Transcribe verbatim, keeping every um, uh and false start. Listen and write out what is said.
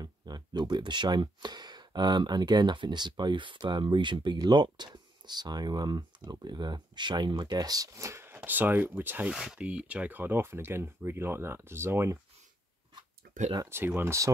You know, a little bit of a shame. Um, and again, I think this is both um, Region B locked, so um, a little bit of a shame, I guess. So we take the J card off, and again, really like that design. Put that to one side.